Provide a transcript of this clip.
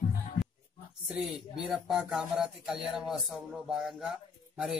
శ్రీ బీరప్ప కామరాతి కళ్యాణ మహోత్సవంలో భాగంగా మరి.